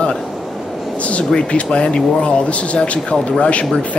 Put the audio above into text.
This is a great piece by Andy Warhol. This is actually called the Rauschenberg